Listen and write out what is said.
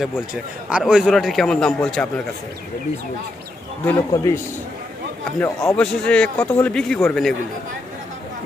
বলছে। আর ওই জোড়াটির কেমন দাম বলছে আপনার কাছে? 20 বলছে। 2,20,000। আপনি অবশেষে কত হলে বিক্রি করবেন এগুলি?